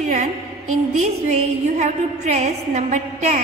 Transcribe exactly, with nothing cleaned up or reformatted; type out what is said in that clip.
Children, in this way you have to trace number ten.